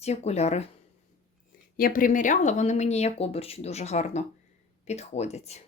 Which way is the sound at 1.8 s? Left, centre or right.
Left.